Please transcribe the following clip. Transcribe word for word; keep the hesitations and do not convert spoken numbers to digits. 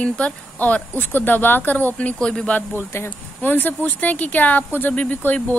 पर और उसको दबाकर वो अपनी कोई भी बात बोलते हैं। वो उनसे पूछते हैं कि क्या आपको जब भी कोई बोल।